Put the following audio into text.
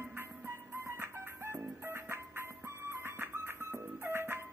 (no speech)